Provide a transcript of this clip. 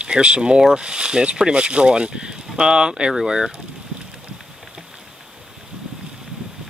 Here's some more. I mean, it's pretty much growing everywhere.